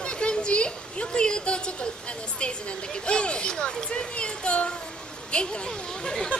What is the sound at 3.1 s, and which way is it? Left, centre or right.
A child's voice, left.